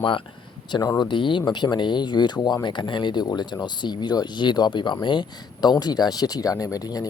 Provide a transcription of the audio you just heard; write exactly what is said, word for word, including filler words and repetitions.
မှကျွန်တော်တို့ဒီမဖြစ်မနေရွေးထိုးရမယ့်ဂဏန်းလေးတွေကိုလည်းကျွန်တော်စီပြီးတော့ရေးသွားပေးပါမယ်။သုံးထီတာရှစ်ထီတာနဲ့ပဲဒီညနေ။